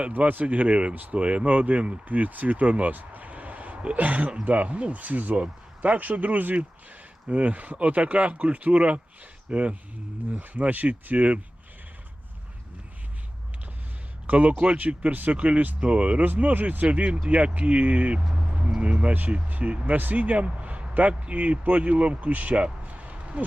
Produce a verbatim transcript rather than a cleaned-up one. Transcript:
двадцять гривень стоїть, ну, один квіт- цвітонос. Да, ну, в сезон. Так що, друзі, е, отака культура, е, значить, е, колокольчик персиколісного. Розмножується він як і м, значить, насінням, так і поділом куща. Ну,